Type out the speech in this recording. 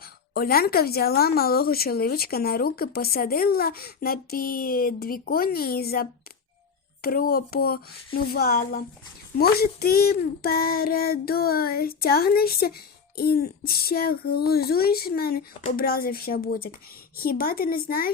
Олянка взяла малого чоловічка на руки, посадила на підвіконня і запропонувала: "Може, ти передотягнешся і ще глузуєш з мене?" — образився Буцик. "Хіба ти не знаєш?"